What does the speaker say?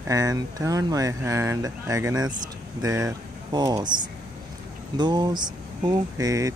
And turn my hand against their foes. Those who hate.